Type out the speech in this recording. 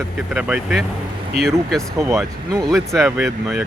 Таки треба йти і руки сховати. Ну, лице видно, як.